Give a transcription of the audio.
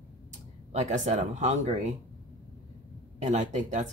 Like I said, I'm hungry, and I think that's